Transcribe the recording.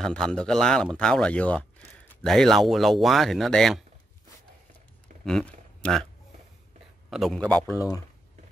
Hình thành được cái lá là mình tháo là vừa, để lâu lâu quá thì nó đen. Ừ, nè, nó đùng cái bọc lên luôn.